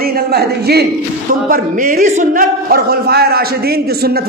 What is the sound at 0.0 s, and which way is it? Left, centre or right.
A man's voice, right.